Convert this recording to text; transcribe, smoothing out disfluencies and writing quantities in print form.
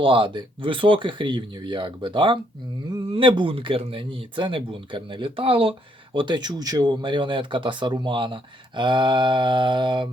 Влади, високих рівнів, якби, да? Не бункерне, ні, це не бункерне літало, оте чучело, маріонетка та Сарумана.